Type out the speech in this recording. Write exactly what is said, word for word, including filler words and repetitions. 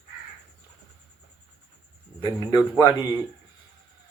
Dan denda tuah ni.